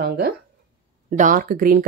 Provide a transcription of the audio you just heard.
Dark green.